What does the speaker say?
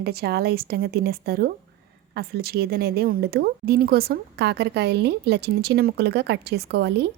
అంటే చాలా ఇష్టంగా తినేస్తారు, అసలు చేదనేదే ఉండదు. దీనికోసం కాకరకాయల్ని ఇలా చిన్న చిన్న ముక్కలుగా కట్ చేసుకోవాలి.